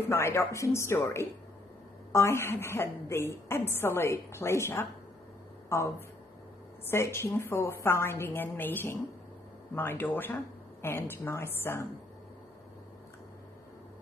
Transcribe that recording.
My adoption story, I have had the absolute pleasure of searching for, finding and meeting my daughter and my son.